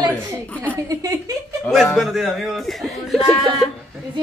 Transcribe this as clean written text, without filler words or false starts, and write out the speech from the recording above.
Pues buenos días, amigos. Hola.